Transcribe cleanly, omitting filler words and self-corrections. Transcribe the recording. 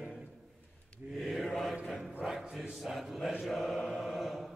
Here I can practice at leisure.